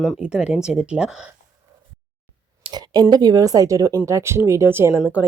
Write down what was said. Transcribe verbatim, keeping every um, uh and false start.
ഇതുവരെയും ചെയ്തിട്ടില്ല. എന്റെ വ്യൂവേഴ്സായിട്ടൊരു ഇൻട്രാക്ഷൻ വീഡിയോ ചെയ്യണമെന്ന് കുറേ.